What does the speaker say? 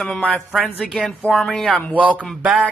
Some of my friends again for me. I'm welcome back.